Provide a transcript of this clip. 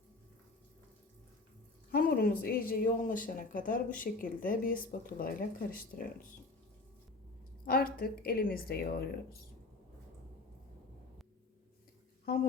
Hamurumuz iyice yoğunlaşana kadar bu şekilde bir spatula ile karıştırıyoruz. Artık elimizle yoğuruyoruz. Hamur.